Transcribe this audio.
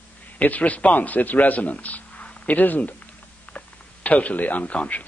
It's response, it's resonance. It isn't totally unconscious.